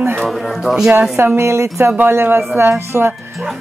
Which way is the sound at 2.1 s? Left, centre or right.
Right.